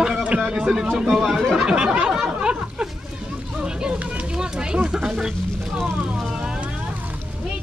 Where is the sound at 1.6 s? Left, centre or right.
Right.